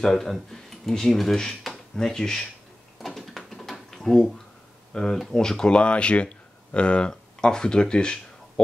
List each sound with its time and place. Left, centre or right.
0.0 s speech: centre
3.0 s drawer open or close: centre
4.9 s speech: centre